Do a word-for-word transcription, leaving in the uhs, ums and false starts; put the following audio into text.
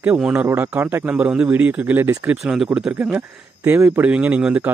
ஓனரோட contact number வந்து வீடியோக்கு கீழே டிஸ்கிரிப்ஷனில் வந்து கொடுத்துருக்காங்க. தேவைப்படுவீங்க நீங்கள் வந்து கால்.